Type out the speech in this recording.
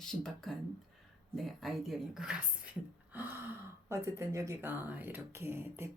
신박한 네, 아이디어인 것 같습니다. 어쨌든 여기가 이렇게.